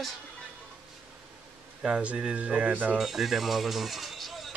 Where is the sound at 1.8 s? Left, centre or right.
Right.